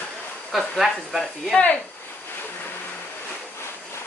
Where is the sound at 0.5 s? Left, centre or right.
Centre.